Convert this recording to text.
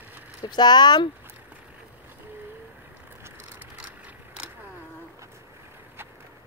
13